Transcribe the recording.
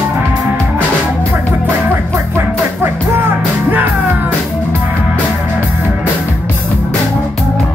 Break, break, break, break, break, break, break, break. 1, 9.